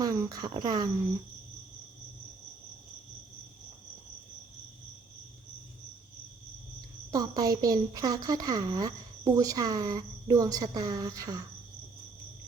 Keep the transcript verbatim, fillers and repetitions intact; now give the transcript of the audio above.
มังคะรัง ต่อไปเป็นพระคาถาบูชาดวงชะตาค่ะ